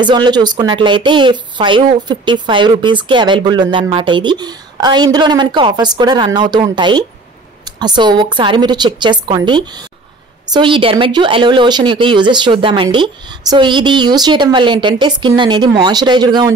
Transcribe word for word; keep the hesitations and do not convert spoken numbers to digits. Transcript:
అమెజాన్లో చూసుకున్నట్లయితే five fifty five రూపీస్కి అవైలబుల్ ఉందన్నమాట ఇది. ఇందులోనే మనకి ఆఫర్స్ కూడా రన్ అవుతూ ఉంటాయి. సో ఒకసారి మీరు చెక్ చేసుకోండి. సో ఈ డెర్మాడ్యూ అలో లోషన్ యొక్క యూజెస్ చూద్దామండి. సో ఇది యూజ్ చేయడం వల్ల ఏంటంటే స్కిన్ అనేది మాయిశ్చరైజర్గా.